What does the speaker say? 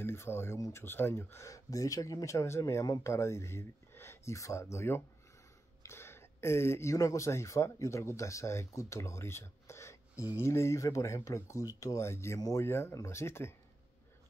El Ifa Doyo muchos años. De hecho, aquí muchas veces me llaman para dirigir Ifa Doyo. Y una cosa es Ifá y otra cosa es el culto de los orishas. En Ile Ife, por ejemplo, el culto a Yemoya no existe.